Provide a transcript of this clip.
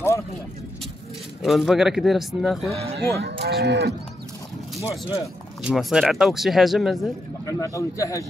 بارك الله. والبقرة كي دايرة في سنة أخويا؟ جموع صغير. جموع صغير. عطاوك شي حاجة مازال؟ باقي ما عطاوني حتى حاجة.